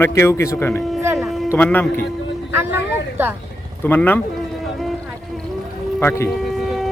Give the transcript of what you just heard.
কেউ কিছু খানে? না। তোমার নাম কি? আর নাম মুক্তা। তোমার নাম? পাখি।